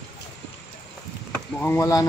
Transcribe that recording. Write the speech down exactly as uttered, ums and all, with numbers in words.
Mukhang wala na.